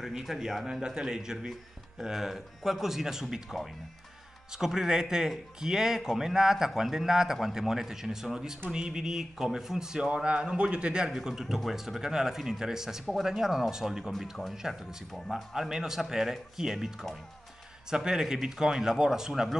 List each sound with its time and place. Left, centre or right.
0.1 s a man's voice: centre
4.6 s a man's voice: centre
11.1 s a man's voice: centre